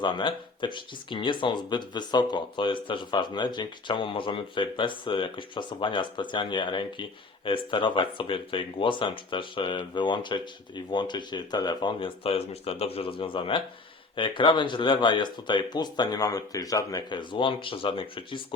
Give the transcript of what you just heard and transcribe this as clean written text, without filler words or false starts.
Te przyciski nie są zbyt wysoko, to jest też ważne, dzięki czemu możemy tutaj bez jakoś przesuwania specjalnie ręki sterować sobie tutaj głosem, czy też wyłączyć i włączyć telefon, więc to jest, myślę, dobrze rozwiązane. Krawędź lewa jest tutaj pusta, nie mamy tutaj żadnych złącz, żadnych przycisków.